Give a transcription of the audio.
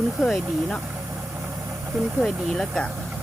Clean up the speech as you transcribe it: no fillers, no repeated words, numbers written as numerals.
นเคยดีเนาะ คุ้นเคยดีแล้วก็